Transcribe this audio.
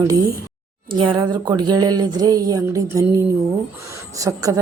ನೋಡಿ, ಯಾರಾದರೂ ಕೊಡಿಗೆಹಳ್ಳಿಯಲ್ಲಿದ್ದರೆ ಈ ಅಂಗಡಿಗೆ ಬನ್ನಿ ನೀವು. ಸಖತ್.